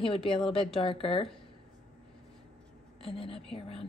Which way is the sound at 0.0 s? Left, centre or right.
Left.